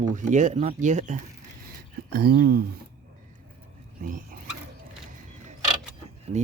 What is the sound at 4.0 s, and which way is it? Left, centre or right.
Speech, right.